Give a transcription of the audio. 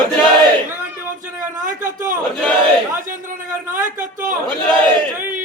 ఇనగంటి వంశన్న గారి నాయకత్వం, రాజేంద్ర గారి నాయకత్వం. జై.